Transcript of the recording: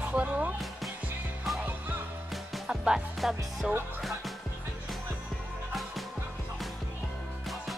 Furo, like a bathtub soak.